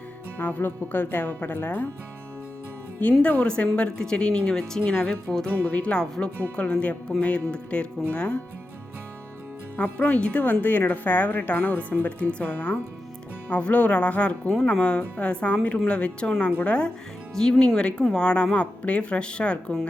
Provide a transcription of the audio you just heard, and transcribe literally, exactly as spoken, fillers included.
அவ்வளோ பூக்கள் தேவைப்படலை. இந்த ஒரு செம்பருத்தி செடி நீங்கள் வச்சிங்கனாவே போதும், உங்கள் வீட்டில் அவ்வளோ பூக்கள் வந்து எப்போவுமே இருந்துக்கிட்டே இருக்குங்க. அப்புறம் இது வந்து என்னோடய ஃபேவரட்டான ஒரு செம்பருத்தின்னு சொல்லலாம். அவ்வளோ ஒரு அழகாக இருக்கும். நம்ம சாமி ரூமில் வச்சோன்னா கூட ஈவினிங் வரைக்கும் வாடாமல் அப்படியே ஃப்ரெஷ்ஷாக இருக்குங்க.